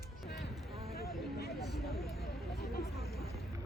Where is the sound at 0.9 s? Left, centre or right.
Left.